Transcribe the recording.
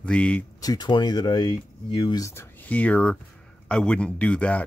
The 220 that I used here, I wouldn't do that.